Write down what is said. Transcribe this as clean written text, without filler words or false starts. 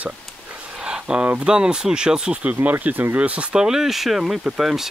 В данном случае отсутствует маркетинговая составляющая. Мы пытаемся